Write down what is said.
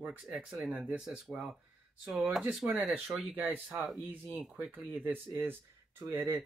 Works excellent on this as well. So I just wanted to show you guys how easy and quickly this is to edit.